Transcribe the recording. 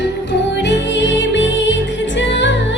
করে মেঘ।